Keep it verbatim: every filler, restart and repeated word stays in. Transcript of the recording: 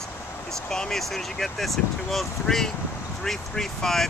Please call me as soon as you get this at two oh three, three three five,